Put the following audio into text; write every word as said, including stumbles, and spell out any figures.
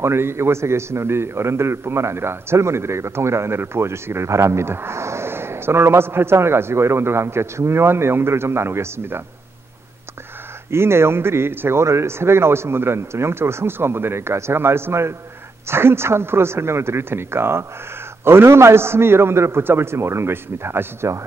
오늘 이곳에 계신 우리 어른들뿐만 아니라 젊은이들에게도 동일한 은혜를 부어주시기를 바랍니다. 저는 로마서 팔 장을 가지고 여러분들과 함께 중요한 내용들을 좀 나누겠습니다. 이 내용들이 제가 오늘 새벽에 나오신 분들은 좀 영적으로 성숙한 분들이니까 제가 말씀을 차근차근 풀어서 설명을 드릴 테니까 어느 말씀이 여러분들을 붙잡을지 모르는 것입니다. 아시죠?